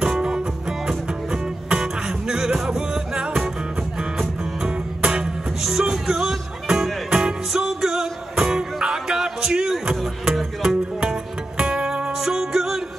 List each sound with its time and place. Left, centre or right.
0.0 s music: centre
4.6 s music: centre